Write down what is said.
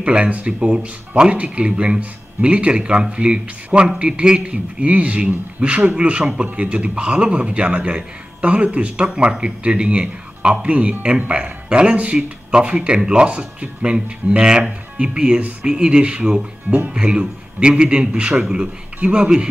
Compliance reports, political events, military conflicts, quantitative easing বিষয়গুলো সম্পর্কে যদি ভালোভাবে জানা যায়, তাহলে তো স্টক মার্কেট ট্রেডিংয়ে আপনি empire. Balance sheet, profit and loss statement, NAV, EPS, PE ratio, book value, dividend বিষয়গুলো কিভাবে